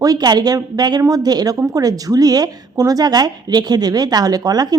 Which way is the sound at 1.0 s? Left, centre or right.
Right.